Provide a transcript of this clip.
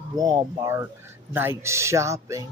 Walmart night shopping.